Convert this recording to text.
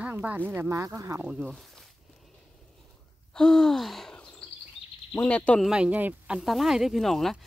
ข้างบ้านนี่แหละหมาก็เห่าอยู่ เฮ้ย มึงเนี่ยต้นไม้ใหญ่อันตรายเด้พี่น้องนะ